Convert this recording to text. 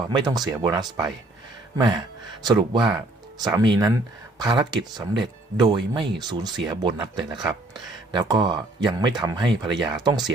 ไม่ต้องเสียโบนัสไป แม่สรุปว่าสามีนั้นภารกิจสำเร็จโดยไม่สูญเสียโบนัสเลยนะครับ แล้วก็ยังไม่ทำให้ภรรยาต้องเสีย